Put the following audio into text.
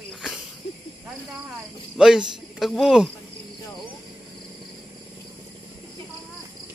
Dandahan. Vice, takbo.